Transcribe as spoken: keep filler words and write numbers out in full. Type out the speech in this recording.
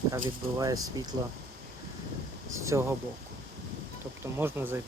Яка відбиває світло з цього боку. Тобто можна зайти.